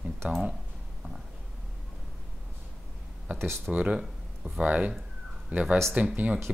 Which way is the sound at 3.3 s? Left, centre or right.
Right.